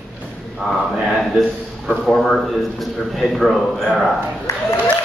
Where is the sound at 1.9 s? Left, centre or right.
Centre.